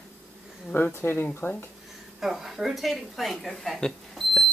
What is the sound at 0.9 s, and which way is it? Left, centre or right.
Speech, left.